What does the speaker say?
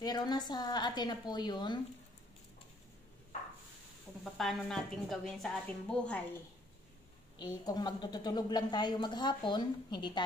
Pero nasa atin na po yun kung paano natin gawin sa ating buhay. Eh, kung magtutulog lang tayo maghapon, hindi tayo